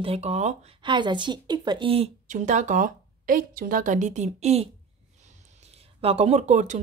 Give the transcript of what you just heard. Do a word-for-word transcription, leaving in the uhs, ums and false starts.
Thấy có hai giá trị x và y, chúng ta có x, chúng ta cần đi tìm y. Và có một cột chúng.